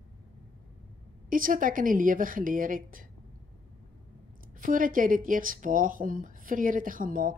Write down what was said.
Iets wat ek in die lewe geleer het, voordat jy dit eers waag om vrede te gaan maak.